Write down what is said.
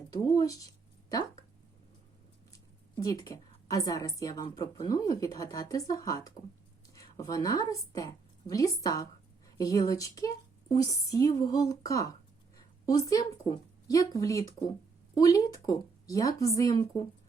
Дощ, так? Дітки, а зараз я вам пропоную відгадати загадку. Вона росте в лісах, гілочки усі в голках. Узимку, як влітку, улітку, як взимку.